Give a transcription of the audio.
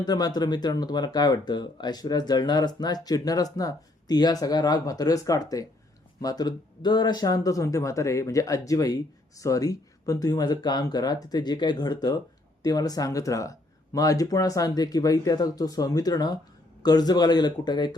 नंतर मात्र मित्रांनो, तुम्हाला काय वाटतं, ऐश्वर्या जळणारच ना, चिडणारच ना, ती ह्या सगळा राग म्हातारेच काढते. मात्र जरा शांतच म्हणते म्हातारे, म्हणजे आजीबाई, सॉरी, पण तुम्ही माझं काम करा, तिथे जे काय घडतं ते मला सांगत राहा. मग आजी पुन्हा सांगते की बाई, ते आता तो सौमित्र ना कर्ज बघायला गेला कुठे काही.